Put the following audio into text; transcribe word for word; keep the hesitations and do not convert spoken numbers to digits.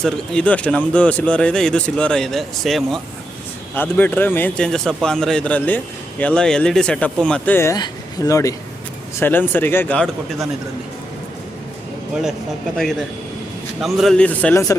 Sir, ಇದು ಅಷ್ಟೇ, ನಮ್ಮದು ಸಿಲ್ವರ್ ಇದೆ, ಇದು ಸಿಲ್ವರ ಇದೆ, ಸೇಮು. ಅದು ಬಿಟ್ಟರೆ ಮೇನ್ ಚೇಂಜಸ್ ಅಪ್ಪ ಅಂದರೆ ಇದರಲ್ಲಿ ಎಲ್ಲ L E D setup ಮತ್ತು ಇಲ್ಲಿ ನೋಡಿ, ಸೈಲೆನ್ಸರಿಗೆ ಗಾರ್ಡ್ ಕೊಟ್ಟಿದ್ದಾನೆ ಇದರಲ್ಲಿ. ಒಳ್ಳೆ ಸಖತ್ತಾಗಿದೆ. ನಮ್ಮದ್ರಲ್ಲಿ ಸೈಲೆನ್ಸರ್.